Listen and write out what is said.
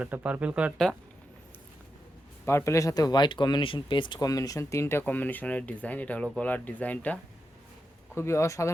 Purple কালারটা, পার্পেলের সাথে white combination, paste combination, তিনটা কম্বিনেশনের ডিজাইন। এটা হলো গলার ডিজাইনটা, খুবই অসাধারণ।